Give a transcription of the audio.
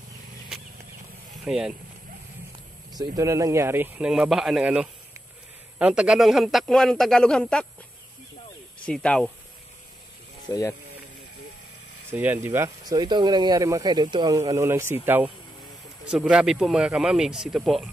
Ayan. So ito na nangyari nang mabaan ng ano. Anong Tagalog ang hamtak mo? Anong Tagalog hamtak? Sitaw. Sitaw. So ayan. So yan, di ba? So ito ang nangyari mga kaidol. Ito ang ano ng sitaw. So grabe po mga kamamigs. Ito po.